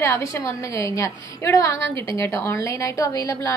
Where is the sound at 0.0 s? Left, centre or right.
Left.